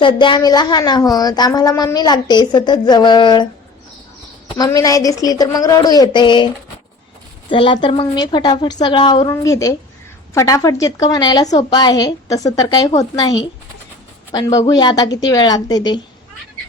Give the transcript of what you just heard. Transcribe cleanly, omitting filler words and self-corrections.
सध्या आम्ही लहान आहोत, आम्हाला मम्मी लागते सतत जवळ. मम्मी नाही दिसली तर मग रडू येते. चला तर मग मी फटाफट सगळं आवरून घेते. फटाफट जितकं म्हणायला सोपं आहे तसं तर काही होत नाही, पण बघूया आता किती वेळ लागते ते.